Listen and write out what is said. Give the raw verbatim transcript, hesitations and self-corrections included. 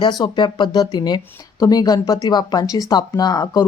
सोप्या पद्धतीने तुम्ही गणपती बाप्पांची स्थापना करू.